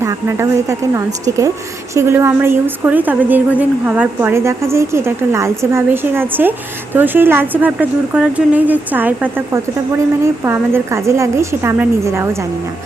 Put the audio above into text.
ঢাকনাটা হয়ে থাকে ননস্টিকের, সেগুলো আমরা ইউজ করি। তবে দীর্ঘদিন হওয়ার পরে দেখা যায় কি এটা একটা লালচে ভাব এসে গেছে। তো সেই লালচে ভাবটা দূর করার জন্যই যে চায়ের পাতা কতটা পরিমাণে আমাদের কাজে লাগে সেটা আমরা নিজেরাও জানি না।